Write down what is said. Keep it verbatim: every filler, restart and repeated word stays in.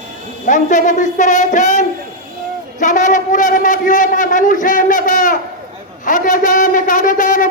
মঞ্চে উপবিষ্ট রয়েছেন জামালপুরের মাটি ও মানুষের নেতা, হাটে যান ঘাটে যান।